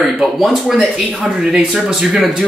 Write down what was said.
But once we're in the 800 a day surplus, you're gonna do